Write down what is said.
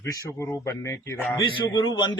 विश्व गुरु बनने की राह। विश्व गुरु बनने।